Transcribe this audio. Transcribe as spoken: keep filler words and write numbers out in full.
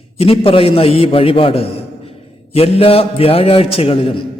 ഇനി പറയുന്ന ഈ വഴിപാട് എല്ലാ വ്യാഴാഴ്ചകളിലും.